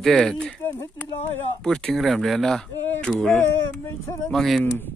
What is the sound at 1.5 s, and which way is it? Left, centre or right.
Speech, centre.